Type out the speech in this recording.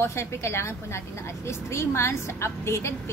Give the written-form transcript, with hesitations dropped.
Siyempre, kailangan po natin ng at least 3 months updated.